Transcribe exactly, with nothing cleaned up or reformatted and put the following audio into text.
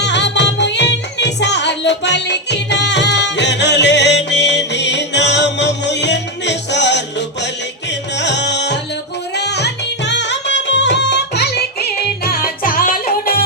నామము ఎన్నిసార్లు పలికినా, ఎనలేని నీ నామము ఎన్నిసార్లు పలికినా, అలుపురాని నామము పలికినా చాలునా.